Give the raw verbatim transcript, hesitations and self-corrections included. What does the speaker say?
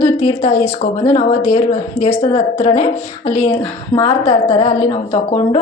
ತೀರ್ಥ ಈಸ್ಕೊಬಂದು ನಾವು ದೇವ್ರ ದೇವಸ್ಥಾನದ ಹತ್ರನೇ ಅಲ್ಲಿ ಮಾರ್ತಾ ಇರ್ತಾರೆ, ಅಲ್ಲಿ ನಾವು ತಗೊಂಡು.